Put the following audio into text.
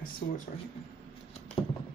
Swords right here.